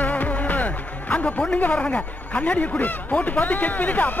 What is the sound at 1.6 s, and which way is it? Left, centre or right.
Speech, left.